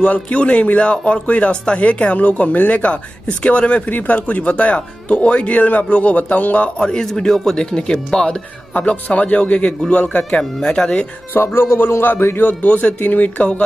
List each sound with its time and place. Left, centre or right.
0.0 s speech: left
6.8 s speech: centre
8.7 s speech: left
11.3 s a man's voice: left
12.4 s speech: left